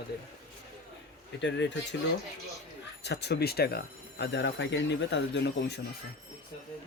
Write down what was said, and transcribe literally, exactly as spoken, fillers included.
এটার রেট হচ্ছিল সাতশো বিশ টাকা। আর যারা পাইকারি নেবে তাদের জন্য কমিশন আছে।